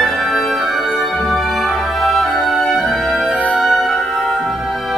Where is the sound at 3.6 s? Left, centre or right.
Centre.